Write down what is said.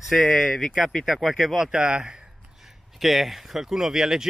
Se vi capita qualche volta che qualcuno vi alleggerisce.